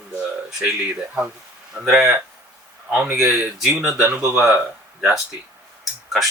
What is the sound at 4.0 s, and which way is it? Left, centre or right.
Speech, right.